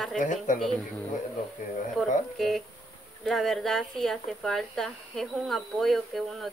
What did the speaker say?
Arrepentir, porque la verdad sí hace falta, es un apoyo que uno.